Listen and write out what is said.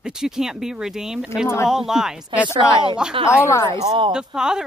that you can't be redeemed. It's all lies. That's right. All lies. All lies. The Father